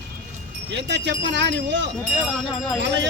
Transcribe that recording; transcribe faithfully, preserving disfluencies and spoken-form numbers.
ఎంత చెప్పనా నువ్వు? మళ్ళీ.